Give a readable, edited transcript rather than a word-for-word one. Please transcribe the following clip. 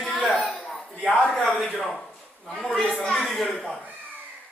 இல்ல, இது யாருக்காக விதைக்கிறோம்? நம்மளுடைய சந்ததிகளுக்காக.